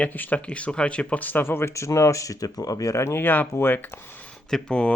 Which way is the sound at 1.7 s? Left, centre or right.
Left.